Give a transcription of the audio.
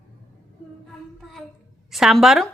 സാമ്പാറും.